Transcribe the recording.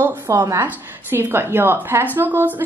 Format. So you've got your personal goals at the